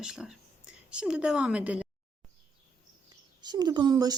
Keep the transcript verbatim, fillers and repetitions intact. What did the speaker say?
Şimdi devam edelim. Şimdi bunun başı.